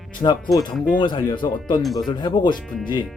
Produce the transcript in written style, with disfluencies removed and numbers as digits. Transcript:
진학 후 전공을 살려서 어떤 것을 해보고 싶은지.